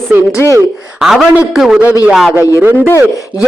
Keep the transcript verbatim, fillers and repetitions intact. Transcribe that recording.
சென்று அவனுக்கு உதவியாக இருந்து.